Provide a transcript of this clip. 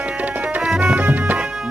(no speech)